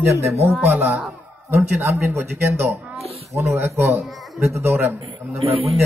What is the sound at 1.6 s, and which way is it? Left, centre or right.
A man's voice, right.